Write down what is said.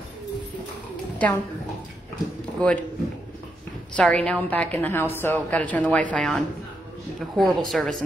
Down. Good. Sorry, now I'm back in the house, so got to turn the Wi-Fi on. Horrible service.